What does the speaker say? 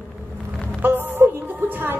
ผู้หญิงกับผู้ชาย